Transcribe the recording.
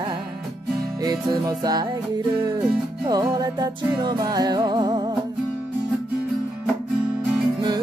いつも遮る俺たちの前を。